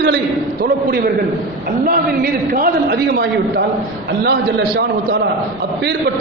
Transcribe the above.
தொழக்கூடியவர்கள் அல்லாஹ்வின் மீது காதல் அதிகமாகிவிட்டால் அல்லாஹ் ஜல்ல ஷானஹு தஆலா அப்பேற்பட்ட